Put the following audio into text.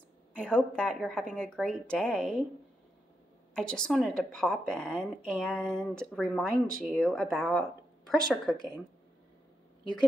I hope that you're having a great day. I just wanted to pop in and remind you about pressure cooking. You can